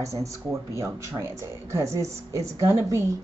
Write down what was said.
and Scorpio transit, because it's gonna be